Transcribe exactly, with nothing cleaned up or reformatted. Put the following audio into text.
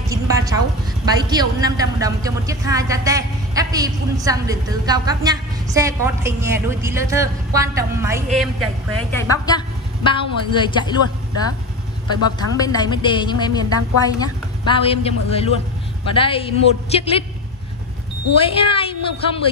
Chín ba sáu, bảy triệu năm trăm đồng cho một chiếc hai Jate ép i phun xăng điện tử cao cấp nha. Xe có tay nhẹ đôi tí lơ thơ, quan trọng máy em chạy khỏe chạy bóc nhá. Bao mọi người chạy luôn. Đó. Phải bọc thắng bên này mới đề nhưng mà em Hiền đang quay nhá. Bao em cho mọi người luôn. Và đây một chiếc lít cuối hai không mười.